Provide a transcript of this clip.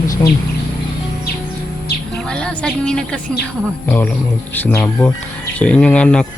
Sa una? Wala sad mi nagkasinabot. Ah, wala mo sinabot. So inyong anak.